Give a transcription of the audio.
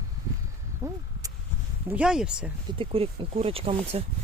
Буяє все. Піти курочкам це.